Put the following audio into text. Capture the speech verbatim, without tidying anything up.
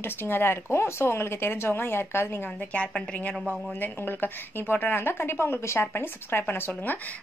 இன்ட்ரெஸ்டிங்காக தான் இருக்கும். ஸோ உங்களுக்கு தெரிஞ்சவங்க யாருக்காவது நீங்கள் வந்து கேர் பண்ணுறீங்க, ரொம்ப அவங்க வந்து உங்களுக்கு இம்பார்ட்டண்டாக இருந்தால் கண்டிப்பாக உங்களுக்கு ஷேர் பண்ணி சப்ஸ்கிரைப் பண்ண சொல்லுங்கள்.